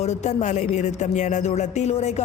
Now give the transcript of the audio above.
ஒருத்தன் மலை விருத்தம் எனதுளத்தில் உரை.